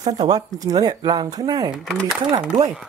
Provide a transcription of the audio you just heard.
สั้นแต่ว่าจริงๆแล้วเนี่ยรางข้างหน้าเนี่ยมันมีข้างหลังด้วย